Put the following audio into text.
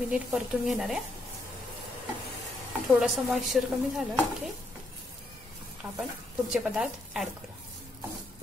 Minute परतून घेणार आहे. थोडंसं मॉइश्चर कमी झालं की आपण पुढचे पदार्थ ॲड करू.